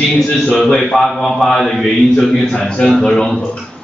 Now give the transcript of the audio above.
星之所以会发光发热的原因，就是因为产生核融合。